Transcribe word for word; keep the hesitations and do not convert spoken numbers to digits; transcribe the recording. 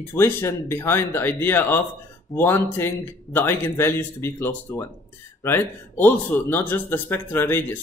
Intuition behind the idea of wanting the eigenvalues to be close to one, right? Also, not just the spectral radius.